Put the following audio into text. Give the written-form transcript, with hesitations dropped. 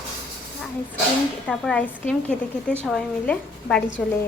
তারপর আইসক্রিম খেতে খেতে সবাই মিলে বাড়ি চলে।